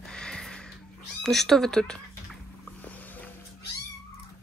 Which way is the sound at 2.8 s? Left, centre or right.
Centre.